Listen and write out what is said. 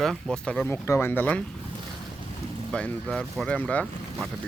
বস্তাটার মুখটা বাইন্দালাম, বাইন্দার পরে আমরা মাঠের দিকে।